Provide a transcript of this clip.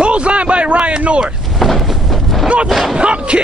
Clothesline by Ryan North. North with a pump kick.